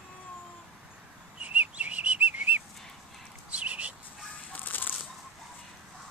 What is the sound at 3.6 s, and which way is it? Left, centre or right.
Bird, right.